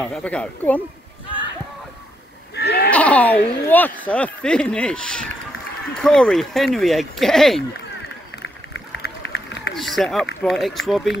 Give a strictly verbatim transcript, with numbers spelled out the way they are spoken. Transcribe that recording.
Have a go. Go on. Oh, what a finish! Corey Henry again. Set up by ex-Robin.